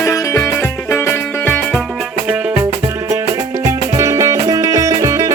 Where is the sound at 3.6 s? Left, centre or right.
Right.